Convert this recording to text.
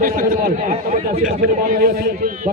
ପାଖରେ ball, 8 number jersey ପାଖରେ ball ରହିଅଛି।